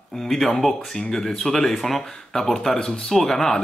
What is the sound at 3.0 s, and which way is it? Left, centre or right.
Speech, centre.